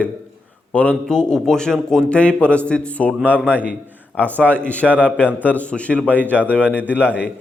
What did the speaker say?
परंतु उपोषण कोणत्याही परिस्थितीत सोडणार नाही, असा इशारा पॅन्थर सुशीलबाई जाधव यांनी दिला आहे.